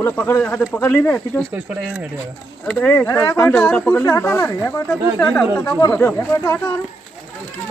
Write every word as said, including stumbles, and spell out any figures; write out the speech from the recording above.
पकड़ हाथ पकड़ ली रे इसको इसको हट जाएगा। ए कंधे उठा पकड़ ली।